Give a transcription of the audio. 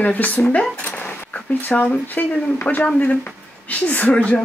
Teneffüsünde kapıyı çaldım. Şey dedim, hocam dedim, bir şey soracağım.